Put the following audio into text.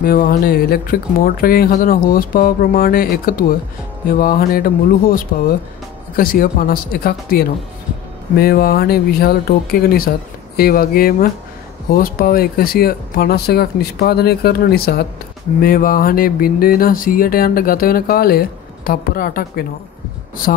මේ වාහනේ electric motor එකෙන් හදන හෝස් පවර් ප්‍රමාණය එකතුව මේ වාහනයට මුළු හෝස් පවර් 151ක් තියෙනවා. මේ වාහනේ විශාල ටෝක් එක නිසාත් ඒ වගේම හෝස් පවර් 151ක් නිෂ්පාදනය කරන නිසාත් මේ වාහනේ බිංදුවේ ඉඳන් 100ට යන්න ගත වෙන කාලය තප්පර 8ක් වෙනවා.